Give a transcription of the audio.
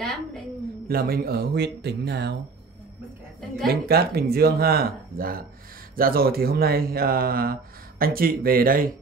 Là mình ở huyện tỉnh nào? Bến Cát, Bình Dương ha. Dạ. Dạ rồi thì hôm nay anh chị về đây.